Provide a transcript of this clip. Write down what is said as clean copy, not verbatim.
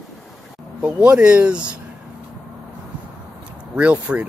But what is real freedom?